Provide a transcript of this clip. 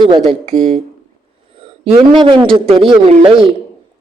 என்னவென்று தெரியவில்லை.